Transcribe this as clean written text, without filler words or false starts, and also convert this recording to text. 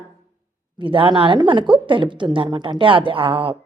విధానాలను మనకు తెలుపుతుంది అనమాట. అంటే అది ఆ.